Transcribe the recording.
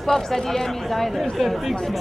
Folks at the Emmys either.